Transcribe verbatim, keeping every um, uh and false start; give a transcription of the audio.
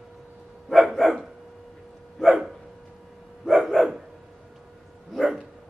(no speech)